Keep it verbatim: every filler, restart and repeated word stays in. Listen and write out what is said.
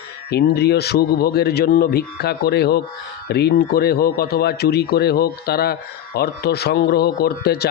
ইন্দ্রিয় সুখ ভোগের জন্য ভিক্ষা করে হোক, ঋণ করে হোক অথবা চুরি করে হোক তারা অর্থ সংগ্রহ করতে চায়।